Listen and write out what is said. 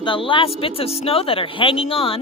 The last bits of snow that are hanging on.